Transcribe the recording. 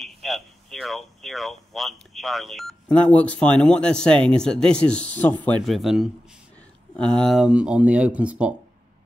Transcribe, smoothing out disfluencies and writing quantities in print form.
S001 Charlie. And that works fine. And what they're saying is that this is software driven on the OpenSpot.